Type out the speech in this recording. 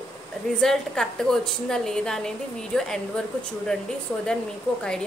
Result కరెక్ట్గా వచ్చిందా లేదా అనేది వీడియో ఎండ్ వరకు చూడండి, సో then మీకు ఒక ఐడియా.